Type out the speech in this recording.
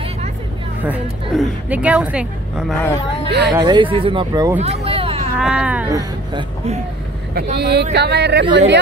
¿De qué usted? No, nada. La Daisy hizo una pregunta. Ah. ¿Y cómo le respondió?